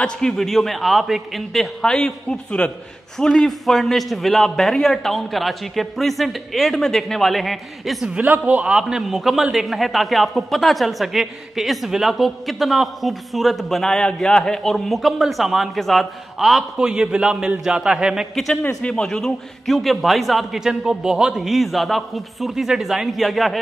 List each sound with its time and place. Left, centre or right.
0.0 s a man's voice: centre
8.1 s a man's voice: right
8.7 s a man's voice: centre
16.7 s a man's voice: centre
18.8 s a man's voice: centre
21.4 s a man's voice: centre